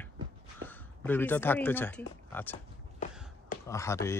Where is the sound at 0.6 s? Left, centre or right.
Right.